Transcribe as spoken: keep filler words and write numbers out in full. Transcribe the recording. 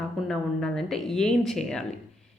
రాకుండా ఉండాలంటే ఏం చేయాలి?